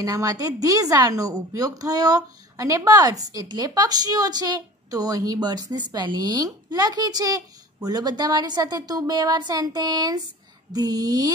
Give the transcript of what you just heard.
એના માટે ધીઝ આરનો ઉપયોગ થયો અને બર્ડ્સ એટલે પક્ષીઓ છે, તો અહીં બર્ડ્સની સ્પેલિંગ લખી છે. બોલો બધા મારી સાથે તું બે વાર સેન્ટેન્સ. These.